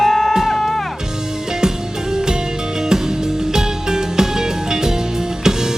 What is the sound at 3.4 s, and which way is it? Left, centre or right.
Music, centre.